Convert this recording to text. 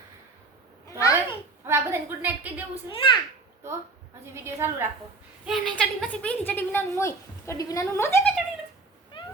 તો હવે આ બધાને ગુડ નાઇટ કહી દેવું છે? તો હજી વિડીયો ચાલુ રાખો. એ નહીં, ચડી નથી પહેરી, ચડી વિનાનું હોય, ચડી વિનાનું ન દેખાય, ચડી નથી.